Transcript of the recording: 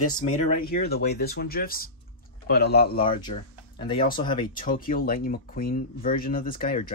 This Mater right here, the way this one drifts, but a lot larger. And they also have a Tokyo Lightning McQueen version of this guy, or